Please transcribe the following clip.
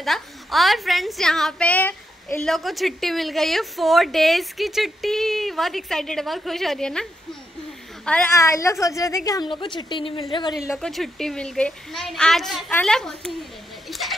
था। और फ्रेंड्स, यहाँ पे इन लोग को छुट्टी मिल गई है, 4 डेज की छुट्टी। बहुत एक्साइटेड है, बहुत खुश हो रही है ना। और इन लोग सोच रहे थे कि हम लोग को छुट्टी नहीं मिल रही, पर इन लोग को छुट्टी मिल गई आज। मतलब।